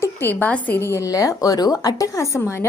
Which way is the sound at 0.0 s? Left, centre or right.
Left.